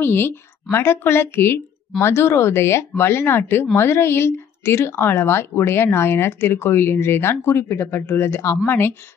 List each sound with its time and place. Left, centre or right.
0.0 s speech: left